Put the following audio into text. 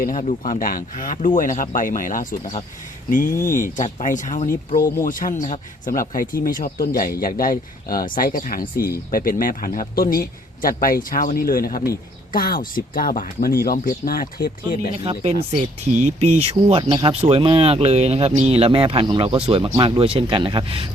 นะครับดูความด่างฮาร์ปด้วยนะครับใบใหม่ล่าสุดนะครับ นี่จัดไปเช้าวันนี้โปรโมชั่นนะครับสำหรับใครที่ไม่ชอบต้นใหญ่อยากได้ไซส์กระถาง 4 ไปเป็นแม่พันธุ์ครับ ต้นนี้จัดไปเช้าวันนี้เลยนะครับนี่ 99 บาทมณีล้อมเพชรหน้าเทพเทพแบบนี้นะครับเป็นเศรษฐีปีชวดนะครับ สวยมากเลยนะครับนี่และแม่พันธุ์ของเราก็สวยมากๆด้วยเช่นกันนะครับ